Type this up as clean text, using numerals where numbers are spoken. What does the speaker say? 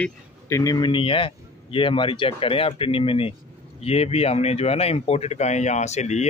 Tinni mini है ये हमारी, चेक करें आप टिन्नी मिनी। ये भी हमने जो है ना इम्पोर्टेड गायें यहाँ से ली।